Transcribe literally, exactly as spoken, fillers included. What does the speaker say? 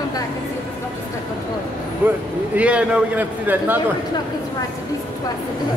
Come back and see if it's not just stuck on twelve. But, yeah, no, we're going to have to do that. Another Every clock is right at least twice a day.